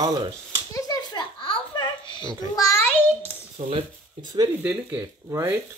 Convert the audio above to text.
This is for our lights. So it's very delicate, right?